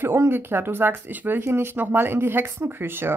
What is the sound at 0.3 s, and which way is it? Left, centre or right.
Speech, right.